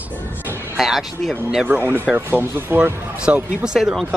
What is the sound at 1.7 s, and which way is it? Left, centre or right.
Speech, right.